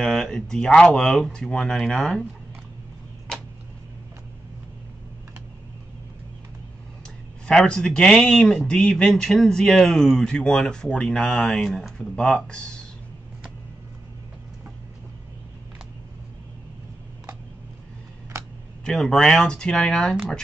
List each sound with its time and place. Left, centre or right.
0.0 s speech: centre
7.4 s speech: centre
18.3 s a sound: right
18.9 s speech: centre